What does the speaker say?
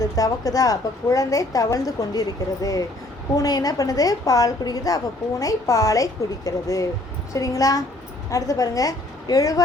தவக்குதா? அப்போ குழந்தை தவழ்ந்து கொண்டிருக்கிறது. பூனை என்ன பண்ணுது? பால் குடிக்குது. அப்போ பூனை பாலை குடிக்கிறது. சரிங்களா? அடுத்து பாருங்க, 70.